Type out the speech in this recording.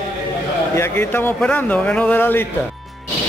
Y aquí estamos esperando que nos dé la lista.